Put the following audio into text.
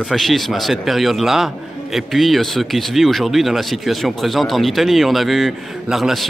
Le fascisme à cette période-là, et puis ce qui se vit aujourd'hui dans la situation présente en Italie. On a vu la relation.